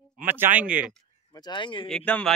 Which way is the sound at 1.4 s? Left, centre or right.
Centre.